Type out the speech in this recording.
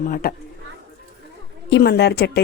అన్నమాట. ఈ మందార చెట్టు.